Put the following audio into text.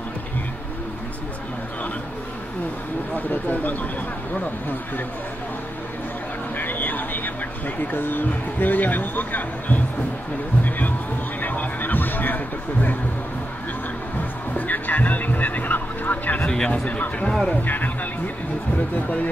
हाँ, पूरा। बाकी कल कितने बजे आना है सर? सेटअप कर देंगे। यहाँ से देखते हैं। भास्कराचार्य कॉलेज।